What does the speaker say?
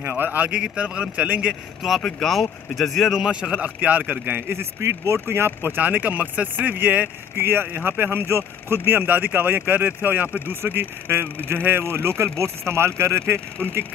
हैं और आगे की तरफ अगर हम चलेंगे तो वहाँ पे गांव जजीरा नुमा शक्ल अख्तियार कर गए हैं। इस स्पीड बोट को यहाँ पहुँचाने का मकसद सिर्फ ये है कि यहाँ पे हम जो खुद भी अमदादी कार्रवाइयाँ कर रहे थे और यहाँ पे दूसरों की जो है वो लोकल बोट्स इस्तेमाल कर रहे थे, उनके।